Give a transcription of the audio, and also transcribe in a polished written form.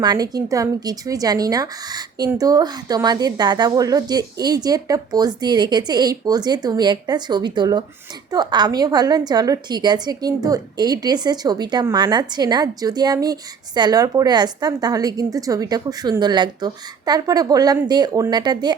মানে কিন্তু আমি কিছুই জানি না। কিন্তু তোমাদের দাদা বলল যে এই যে একটা পোজ দিয়ে রেখেছে, এই পোজে তুমি একটা ছবি তোলো। তো আমিও ভাবলাম চলো ঠিক আছে, কিন্তু এই ড্রেসে ছবিটা মানাচ্ছে না। যদি আমি সালোয়ার পরে আসতাম তাহলে কিন্তু ছবিটা খুব সুন্দর লাগতো। তারপরে বললাম দে ওড়নাটা দে।